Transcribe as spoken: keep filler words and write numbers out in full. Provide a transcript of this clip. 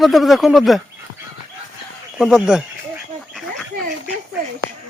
কোন বাদ দে, কোন বাদ দে?